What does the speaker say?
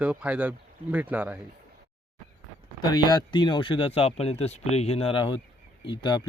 फायदा भेटणार आहे. तर या तीन औषधाचा आपण इथं स्प्रे घेणार आहोत. इथं.